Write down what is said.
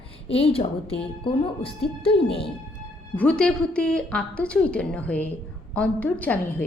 এই জগতে কোনো অস্তিত্বই নেই। ভূতে ভূতে আত্মচৈতন্য হয়ে অন্তর্যামী হয়ে।